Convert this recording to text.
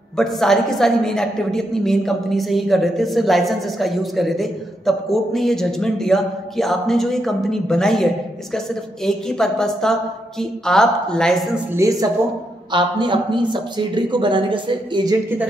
But सारी की सारी मेन एक्टिविटी अपनी मेन कंपनी से ही कर रहे थे, सिर्फ लाइसेंस इसका यूज कर रहे थे। तब कोर्ट ने ये जजमेंट दिया कि आपने जो ये कंपनी बनाई है इसका सिर्फ एक ही पर्पस था कि आप लाइसेंस ले सको, आपने अपनी सब्सिडरी को बनाने का सिर्फ एजेंट की तरह।